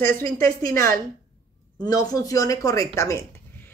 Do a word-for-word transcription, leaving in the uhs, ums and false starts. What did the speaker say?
Intestinal no funcione correctamente.